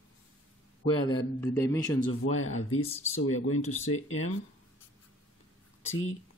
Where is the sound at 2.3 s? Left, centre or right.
Left.